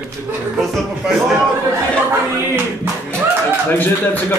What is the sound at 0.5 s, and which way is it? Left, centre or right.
Speech, centre.